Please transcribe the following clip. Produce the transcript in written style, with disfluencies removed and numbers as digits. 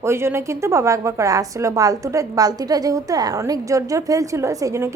ওই জন্য কিন্তু বাবা একবার করে আসছিলো। বালতিটা যেহেতু অনেক জোর জোর ফেলছিলো, সেই জন্য।